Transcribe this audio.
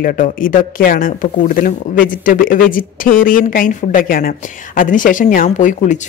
കേട്ടോ. ഇതൊക്കെയാണ് ഇപ്പോൾ കൂടുതലും വെജിറ്റേറിയൻ കൈൻഡ് ഫുഡൊക്കെയാണ്. അതിനുശേഷം ഞാൻ പോയി കുളിച്ചു.